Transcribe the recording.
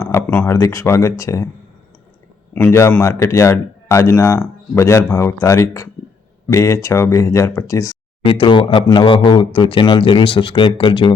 આપનું હાર્દિક સ્વાગત છે. ઊંઝા માર્કેટ યાર્ડ આજના બજાર ભાવ, તારીખ 2/6/2025. મિત્રો, આપ નવા હો તો ચેનલ જરૂર સબસ્ક્રાઈબ કરજો.